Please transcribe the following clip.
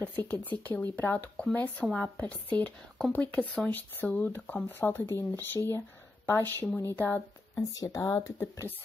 Fica desequilibrado, começam a aparecer complicações de saúde como falta de energia, baixa imunidade, ansiedade, depressão.